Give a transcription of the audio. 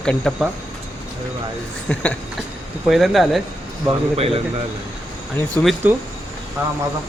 कंटप्पा, तू पहिल्यांदा आलाय बाहुबली? पहिल्यांदा. आणि सुमित, तू? हा माझा.